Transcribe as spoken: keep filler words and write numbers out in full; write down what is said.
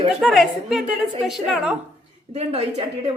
ഇന്നത്തെ റെസിപ്പി എന്തെങ്കിലും സ്പെഷ്യൽ ആണോ? ഇത് കണ്ടോ, ഈ ചട്ടിയുടെ.